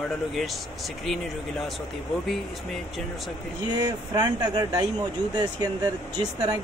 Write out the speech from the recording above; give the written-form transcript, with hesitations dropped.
Model हो गया, screen जो गिलास होती है वो भी इसमें चेंज हो सकते हैं। ये फ्रंट अगर डाई मौजूद है इसके अंदर, जिस तरह।